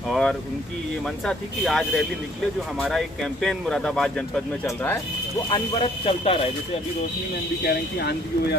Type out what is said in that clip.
और उनकी ये मंशा थी कि आज रैली निकले, जो हमारा एक कैंपेन मुरादाबाद जनपद में चल रहा है वो अनवरत चलता रहे। जैसे अभी रोशनी मैम भी कह रही थी आंधी हो या।